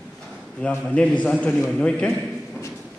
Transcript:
Yeah, my name is Anthony Wanyoike.